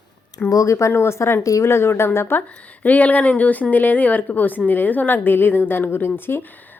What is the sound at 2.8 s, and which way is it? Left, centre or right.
A woman's voice, left.